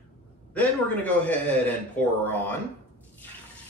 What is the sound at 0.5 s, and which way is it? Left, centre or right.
Speech, centre.